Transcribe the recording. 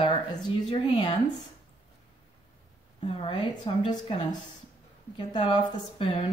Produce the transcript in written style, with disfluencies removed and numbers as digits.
Is use your hands. All right, so I'm just gonna get that off the spoon.